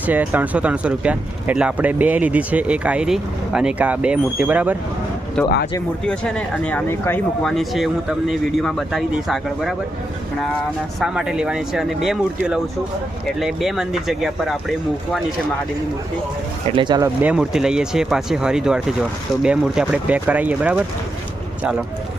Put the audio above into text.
છે 300 300 રૂપિયા. એટલે આપણે બે લીધી છે, એક આયરી અને એક આ બે મૂર્તિ, બરાબર. તો આ જે મૂર્તિઓ છે ને અને આને કઈ મૂકવાની છે હું તમને વિડીયોમાં બતાવી દઈશ આગળ, બરાબર. પણ આના શા માટે લેવાની છે અને બે મૂર્તિઓ લઉં છું એટલે બે મંદિર જગ્યા પર આપણે મૂકવાની છે મહાદેવની મૂર્તિ. એટલે ચાલો બે મૂર્તિ લઈએ છીએ પાછી હરિદ્વારથી. જો તો બે મૂર્તિ આપણે પેક કરાવીએ, બરાબર. ચાલો.